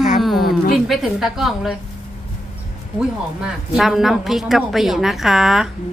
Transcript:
ขามอ่อนเนาะ กลิ่นไปถึงตากล้องเลย อุ้ยหอมมาก ตำน้ำพริกกะปินะคะ